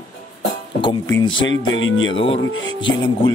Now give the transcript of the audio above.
Con pincel delineador y el angular.